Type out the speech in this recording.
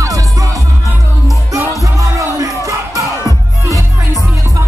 Just don't come around, don't come around. Fake friends, fake.